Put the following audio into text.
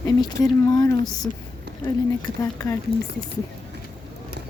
Emeklerin var olsun. Ölene kadar kalbimizdesin.